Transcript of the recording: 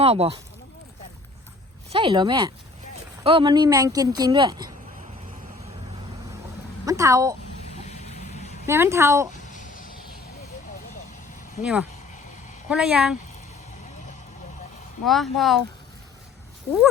บ่ ใช่เหรอแม่ เออ มันมีแมงกินจริงด้วย มันเทาแม่มันเทา นี่วะคนละอย่างบ่บ่เอาอู้